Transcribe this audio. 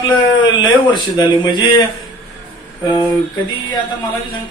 आपलं लय वर्ष झाले, म्हणजे कधी आता मला बी सांगता.